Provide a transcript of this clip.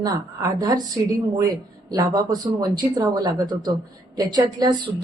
आधार सीडिंगमुळे लाभापासून वंचित राहावं लागत होतं, त्याच्यातल्या सुद्धा.